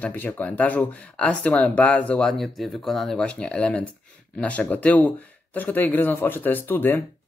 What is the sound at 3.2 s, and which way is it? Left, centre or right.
Speech, centre.